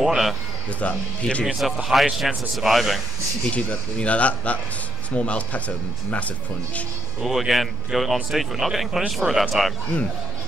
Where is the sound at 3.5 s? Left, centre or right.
Left.